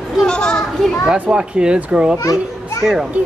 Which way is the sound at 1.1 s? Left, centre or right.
Centre.